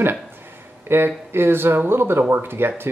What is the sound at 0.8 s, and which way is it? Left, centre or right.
A man's voice, right.